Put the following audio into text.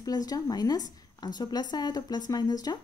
Plus जा minus, answer plus आया तो प्लस माइनस जा।